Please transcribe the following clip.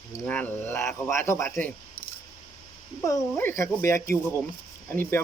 นั่นล่ะเขาว่าเท่าบาทนี่ เบ้ยค่ะก็แบกิวครับผม อันนี้แบ